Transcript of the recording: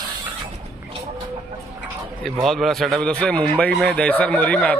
ये बहुत बड़ा सेटअप है दोस्तों, ये मुंबई में दहीसर मोरी में।